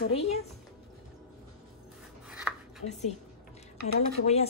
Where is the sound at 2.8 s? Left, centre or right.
Left.